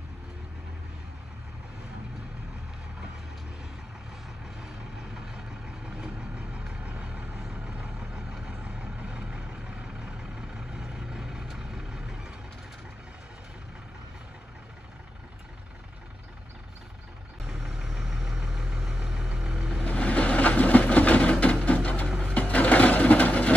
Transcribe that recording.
(no speech)